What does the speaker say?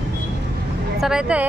Sir అయితే.